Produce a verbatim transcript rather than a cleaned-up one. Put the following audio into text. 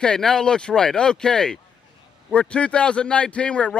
Okay, now it looks right. Okay, we're two thousand nineteen, we're at